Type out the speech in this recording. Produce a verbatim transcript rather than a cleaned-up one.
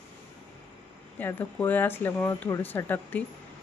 ते आता कोळे असल्यामुळं थोडी सटकती.